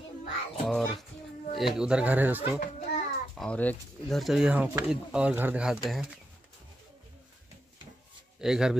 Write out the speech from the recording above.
और एक उधर घर है दोस्तों, और एक इधर चलिए हम आपको एक और घर दिखाते हैं। एक घर भी।